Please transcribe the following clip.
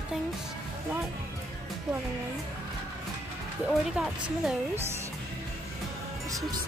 Things. Not loving them. We already got some of those. Some.